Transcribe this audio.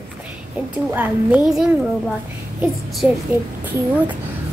Into an amazing robot. It's just cute.